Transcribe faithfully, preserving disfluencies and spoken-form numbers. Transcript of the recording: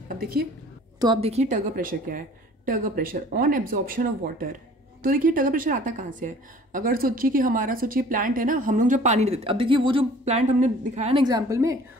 अब देखिए, तो आप देखिए टर्गर प्रेशर क्या है। Turgor pressure on absorption of water. तो देखिए टर्गर प्रेशर आता कहाँ से है? अगर सोचिए कि हमारा सोचिए प्लांट है ना, हम लोग जब पानी देते, अब देखिए वो जो प्लांट हमने दिखाया ना एग्जाम्पल में,